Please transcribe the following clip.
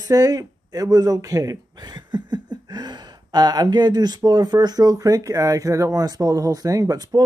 Say it was okay. I'm going to do spoiler first real quick because I don't want to spoil the whole thing, but spoiler.